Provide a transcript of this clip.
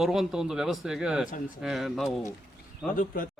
ಬರುವಂಥ ಒಂದು ವ್ಯವಸ್ಥೆಗೆ ನಾವು ಅದು.